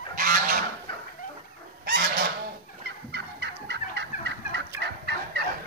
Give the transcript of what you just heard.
(no speech)